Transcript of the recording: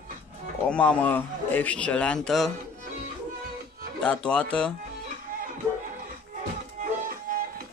O mamă excelentă, tatuată.